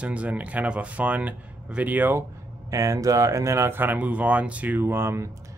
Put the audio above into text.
And kind of a fun video, and then I'll kind of move on to